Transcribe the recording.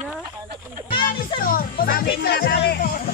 Bawi mo na, bawi.